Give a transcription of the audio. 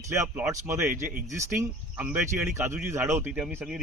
इथल्या प्लॉट्समध्ये जे एक्झिस्टिंग आंब्याची आणि काजूची झाडं होती, ती आम्ही सगळी.